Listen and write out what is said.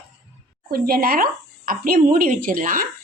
கொஞ்ச நேரம் அப்படியே மூடி வச்சிடலாம்.